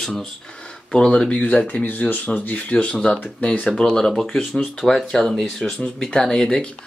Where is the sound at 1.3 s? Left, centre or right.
Left.